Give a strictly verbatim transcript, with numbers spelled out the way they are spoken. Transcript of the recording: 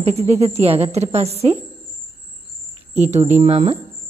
පෙති දෙක තියාගත්තට පස්සේ ඊට උඩින් මම